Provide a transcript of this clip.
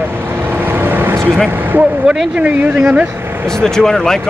Excuse me? What engine are you using on this? This is the 200 Lyco.